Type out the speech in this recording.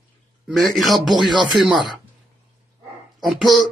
Mais i xa bɔxi xa fe mara. On peut.